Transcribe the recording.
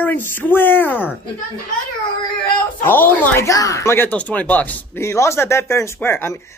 And square. It doesn't matter or else. Oh my god! I'm gonna get those 20 bucks. He lost that bet fair and square. I mean,